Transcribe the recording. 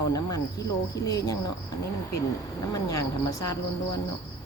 เอาน้ำมันขี้โลขี้เลหยังเนาะ อันนี้มันเป็นน้ำมันยางธรรมชาติล้วนๆ เนาะ